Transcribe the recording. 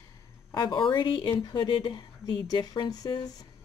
I've already inputted the differences.